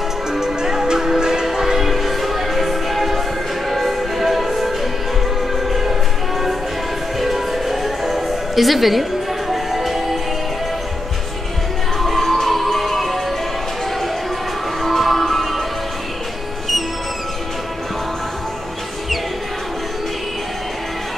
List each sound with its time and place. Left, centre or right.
0.3 s music: centre
7.2 s music: centre
12.0 s music: centre
14.8 s music: centre